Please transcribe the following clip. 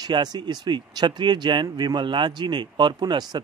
86 ईस्वी क्षत्रिय जैन विमलनाथ जी ने और पुनः।